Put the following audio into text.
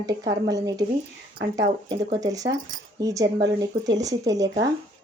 కర్మలనేటివి అంటావు. ఎందుకో తెలుసా? ఈ జన్మలో నీకు తెలిసి తెలియక.